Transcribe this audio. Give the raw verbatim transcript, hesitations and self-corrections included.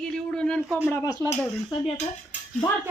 गेली उडून आणि कोंबडा बसला धरून. सध्याचं बारक्या.